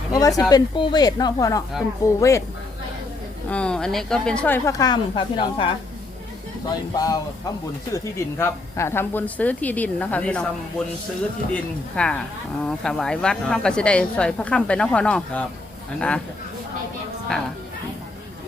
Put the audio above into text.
เพราะว่าสิเป็นปูเวทเนาะพ่อเนาะเป็นปูเวท อ๋ออันนี้ก็เป็นสร้อยพระคำค่ะพี่น้องค่ะ ซอยเปล่าทำบุญซื้อที่ดินครับ ค่ะทำบุญซื้อที่ดินนะคะ อันนี้ พี่น้อง ทำบุญซื้อที่ดิน ค่ะอ๋อถวายวัดเฮาก็สิได้สร้อยพระคำไปเนาะพ่อเนาะ ครับ อันนี้ ค่ะ ค่ะ